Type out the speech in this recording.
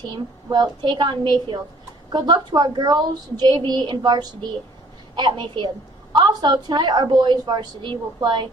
Team will take on Mayfield. Good luck to our girls, JV, and varsity at Mayfield. Also, tonight our boys varsity will play.